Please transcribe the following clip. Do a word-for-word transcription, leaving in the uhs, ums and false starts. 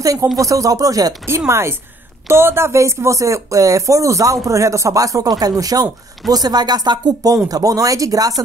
Tem como você usar o projeto. E mais, toda vez que você é, for usar o projeto da sua base, for colocar ele no chão, você vai gastar cupom, tá bom? Não é de graça.